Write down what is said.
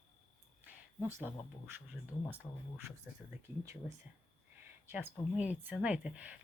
Ну, слава Богу, що вже вдома, слава Богу, що все це закінчилося. Час помиється. Знаєте,